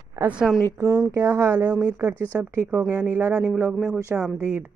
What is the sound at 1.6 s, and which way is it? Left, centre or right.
Speech, right.